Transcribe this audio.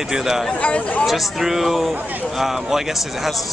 Do that just through, well, I guess it has.